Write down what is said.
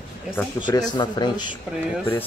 Tá aqui o preço na frente. O preço.